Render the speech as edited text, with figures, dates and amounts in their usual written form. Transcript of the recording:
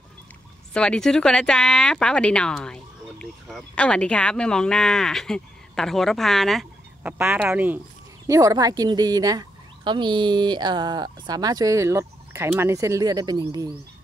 สวัสดีทุกๆคนนะจ๊ะป้าสวัสดีหน่อย สวัสดีครับ สวัสดีครับ ไม่มองหน้า ตัดโหระพานะป้าเรานี่โหระพากินดีนะเขามีสามารถช่วยลดไขมันในเส้นเลือดได้เป็นอย่างดี